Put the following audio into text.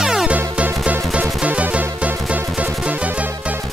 (no speech)